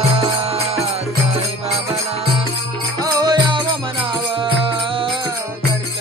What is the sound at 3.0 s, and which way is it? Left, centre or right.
Music, centre.